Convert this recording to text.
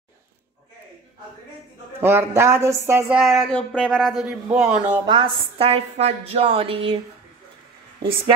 Guardate stasera che ho preparato di buono, pasta e fagioli. Mi spiace.